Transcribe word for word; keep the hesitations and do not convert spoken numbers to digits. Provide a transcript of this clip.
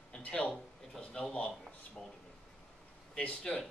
until it was no longer smoldering. They stood.